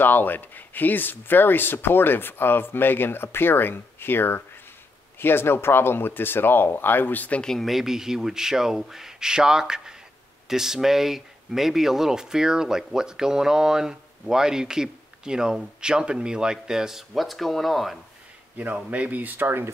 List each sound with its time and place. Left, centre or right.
0.0 s speech: left
7.4 s speech: centre
18.9 s speech: right